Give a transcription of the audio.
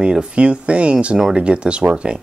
Need a few things in order to get this working.